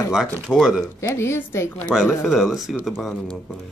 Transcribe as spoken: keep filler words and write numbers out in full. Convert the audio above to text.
Like a torta. That is steak right, right there. Lift it up. Let's see what the bottom look like.